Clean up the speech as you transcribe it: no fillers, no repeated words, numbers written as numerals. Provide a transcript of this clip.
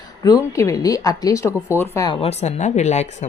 రూమ్కి వెళ్ళి అట్లీస్ట్ ఒక 4-5 అవర్స్ అన్నా రిలాక్స్.